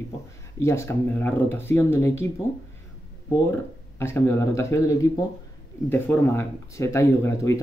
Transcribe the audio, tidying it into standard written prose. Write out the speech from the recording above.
Y has cambiado la rotación del equipo de forma, se te ha ido gratuita.